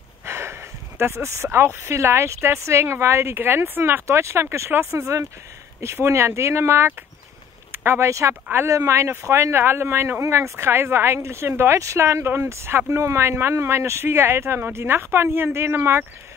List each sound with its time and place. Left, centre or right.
0.2 s speech: right